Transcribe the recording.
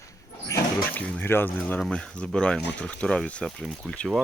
Ще трошки він грязний, зараз ми забираємо трактора, відцеплюємо культиватор.